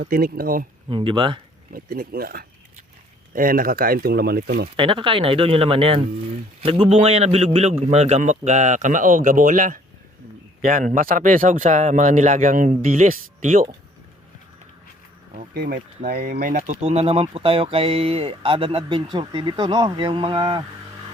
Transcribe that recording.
Tinik na oh. Di ba? May tinik nga. Eh, nakakain tong laman nito, no? Ay, nakakain na, idol, yung laman na yan. Nagbubunga yan na bilog-bilog, mga gamak, kamao, gabola. Yan, masarap yan sahog sa mga nilagang dilis, tiyo. Okay, may natutunan naman po tayo kay Adan Adventure TV to, no? Yung mga